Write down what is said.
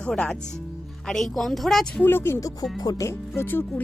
গন্ধরাজ, আর এই গন্ধরাজ ফুলও কিন্তু খুব ফোটে, প্রচুর কুড়ি।